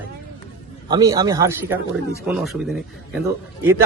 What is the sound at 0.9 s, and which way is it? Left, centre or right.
A man's voice, centre.